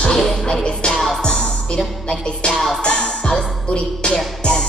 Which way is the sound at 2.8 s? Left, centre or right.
Left.